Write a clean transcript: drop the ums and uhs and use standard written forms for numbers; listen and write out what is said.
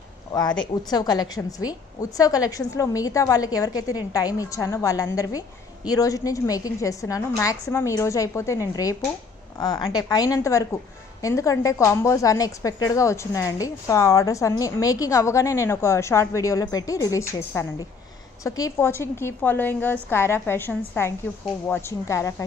అదే ఉత్సవ్ కలెక్షన్స్వి. ఉత్సవ్ కలెక్షన్స్లో మిగతా వాళ్ళకి ఎవరికైతే నేను టైం ఇచ్చానో వాళ్ళందరివి ఈ రోజు నుంచి మేకింగ్ చేస్తున్నాను. మ్యాక్సిమం ఈ రోజు అయిపోతే నేను రేపు అంటే అయినంత వరకు, ఎందుకంటే కాంబోస్ అన్ఎక్స్పెక్టెడ్గా వచ్చున్నాయండి. సో ఆ ఆర్డర్స్ అన్నీ మేకింగ్ అవ్వగానే నేను ఒక షార్ట్ వీడియోలో పెట్టి రిలీజ్ చేస్తానండి. So keep watching, keep following us Kaira Fashions. Thank you for watching Kaira Fashions.